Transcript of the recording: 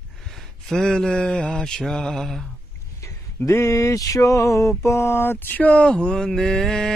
ফেলে আসা দৃশ্য পথ সহনে।